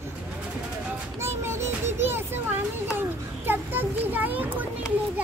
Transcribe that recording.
नहीं, मेरी दीदी ऐसे वहाँ नहीं जाएंगी जब तक जीजा ये खुद नहीं ले।